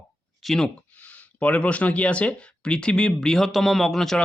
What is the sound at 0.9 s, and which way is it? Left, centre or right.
Speech, left.